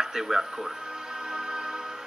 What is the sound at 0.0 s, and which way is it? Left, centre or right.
Music, centre.